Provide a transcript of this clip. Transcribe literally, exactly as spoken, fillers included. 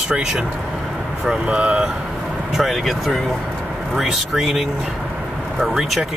Frustration from uh, trying to get through rescreening or rechecking.